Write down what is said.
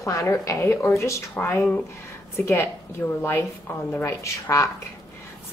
Planner A, or just trying to get your life on the right track.